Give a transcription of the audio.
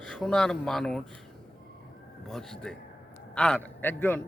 সোনার মানুষ ভজদে। আর একজন।